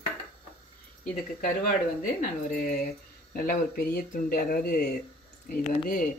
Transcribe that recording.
இதுக்கு கருவாடு வந்து நான் ஒரு நல்லா ஒரு பெரிய துண்டு, அதாவது இது வந்து